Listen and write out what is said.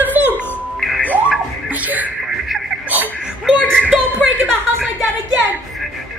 The phone. Morty, don't break in my house like that again.